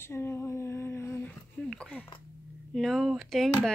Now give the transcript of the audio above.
Cool. No thing, but.